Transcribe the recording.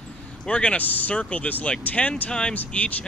We're gonna circle this leg 10 times each.